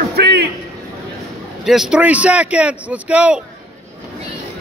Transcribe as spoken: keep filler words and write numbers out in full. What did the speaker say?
Feet. Just three seconds. Let's go.